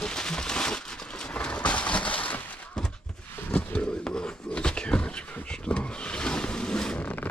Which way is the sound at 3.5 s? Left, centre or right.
Left.